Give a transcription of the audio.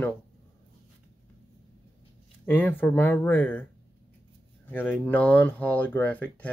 And for my rare, I got a non-holographic.